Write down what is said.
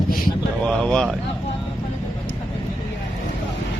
Kawawa.